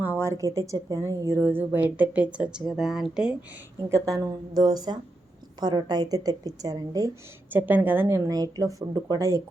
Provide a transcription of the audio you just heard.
మా వారికి అయితే చెప్పాను, ఈరోజు బయట తెప్పించవచ్చు కదా అంటే ఇంకా తను దోశ పరోటా అయితే తెప్పించారండి. చెప్పాను కదా మేము నైట్లో ఫుడ్ కూడా ఎక్కువ.